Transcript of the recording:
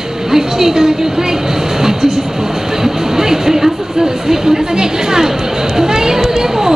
はい、来ていただけると、はい、バッチリです。はい、あ、そうそう、最高。なんかね、今トライアルでも。